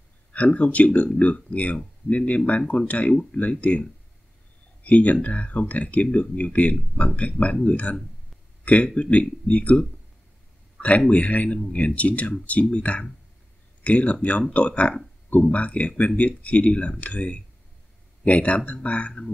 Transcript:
Hắn không chịu đựng được nghèo nên đem bán con trai út lấy tiền. Khi nhận ra không thể kiếm được nhiều tiền bằng cách bán người thân, Kế quyết định đi cướp. Tháng 12 năm 1998, Kế lập nhóm tội phạm cùng ba kẻ quen biết khi đi làm thuê. Ngày 8 tháng 3 năm.